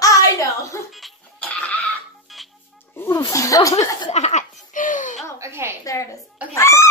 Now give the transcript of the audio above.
I know. What was that? Oh, okay. There it is. Okay.